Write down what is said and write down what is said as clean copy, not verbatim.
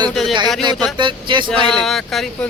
मोठ्या ज्या कारी होत्या, फक्त चेस त्या कारी पण.